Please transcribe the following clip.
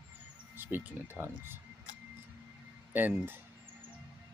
speaking in tongues. And